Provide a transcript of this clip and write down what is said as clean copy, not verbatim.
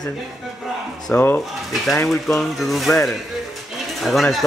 So the time will come to do better. I'm gonna stop.